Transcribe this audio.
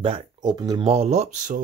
Back, open them all up. So